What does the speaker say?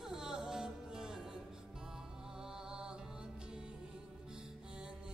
Up and walking. And